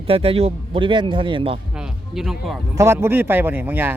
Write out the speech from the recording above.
แต่อยู่บริเวณเท่านี้เห็นบ่ เอออยู่หนองพอก ทวัดบุรีไปบ่นี่บางยา